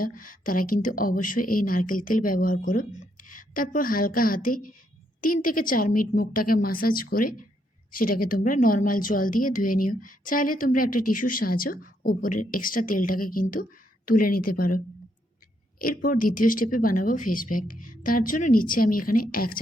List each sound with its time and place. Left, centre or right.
0.0 s a woman's voice: left
15.8 s a woman's voice: left